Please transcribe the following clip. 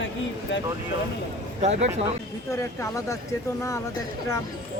ভিতরে একটা আলাদা চেতনা, আলাদা একটা।